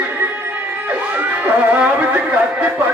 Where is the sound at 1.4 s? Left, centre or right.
Centre.